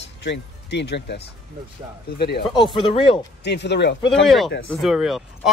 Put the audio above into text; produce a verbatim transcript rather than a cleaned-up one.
Drink, Dean, drink this. No shot. For the video. For, oh, for the real. Dean, for the real. Come For the real. Drink this. Let's do it real.